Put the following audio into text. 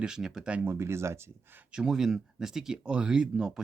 Вирішення питань мобілізації? Чому він настільки огидно